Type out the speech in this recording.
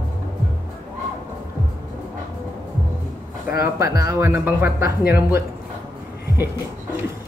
Tak dapat nak lawan Abang Fatah punya rambut.